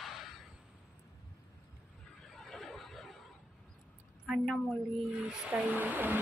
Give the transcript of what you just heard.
Anomaly stay.